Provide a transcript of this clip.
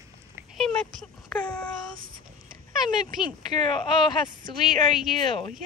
Hey, my pink girls. Hi, my pink girl. Oh, how sweet are you?